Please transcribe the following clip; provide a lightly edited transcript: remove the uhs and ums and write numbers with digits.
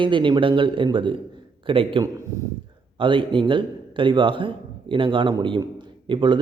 5 நிமிடங்கள் என்பது கிடைக்கும். அதை நீங்கள் தெளிவாக இனங்காண முடியும். இப்பொழுது.